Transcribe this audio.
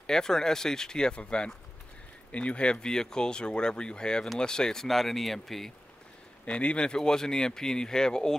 After an SHTF event, and you have vehicles or whatever you have, and let's say it's not an EMP, and even if it was an EMP and you have